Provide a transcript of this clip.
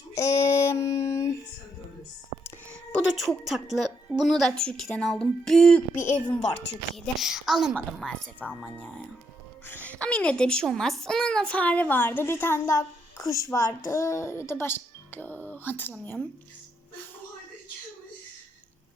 Bu da çok tatlı. Bunu da Türkiye'den aldım. Büyük bir evim var Türkiye'de. Alamadım maalesef Almanya'ya. Ama yine de bir şey olmaz. Onun da fare vardı. Bir tane daha kuş vardı. Bir de başka hatırlamıyorum.